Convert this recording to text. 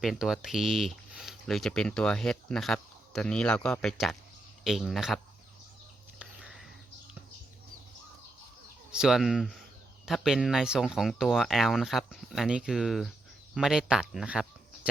เป็นตัว T หรือจะเป็นตัว H นะครับ ตอนนี้เราก็ไปจัดเองนะครับ ส่วน ถ้าเป็นในทรงของตัว L นะครับ อันนี้คือไม่ได้ตัดนะครับ